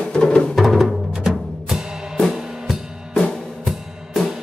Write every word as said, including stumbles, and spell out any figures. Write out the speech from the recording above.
(no speech)